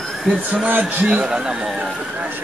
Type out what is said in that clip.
Personaggi.